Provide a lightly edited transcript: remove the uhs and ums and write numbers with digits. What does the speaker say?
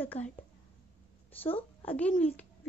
The card. So again we